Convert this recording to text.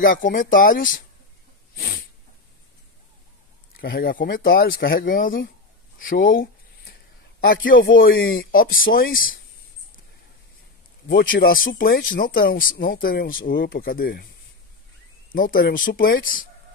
Comentários. Carregar comentários, carregando. Show. Aqui eu vou em opções. Vou tirar suplentes, não teremos, opa, cadê? Não teremos suplentes.